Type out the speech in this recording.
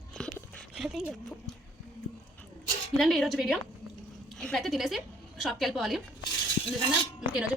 ఇదండి ఈరోజు వీడియో. ఇప్పుడైతే తినేసి షాప్కి వెళ్ళిపోవాలి, ఎందుకంటే ఇంక ఈరోజు.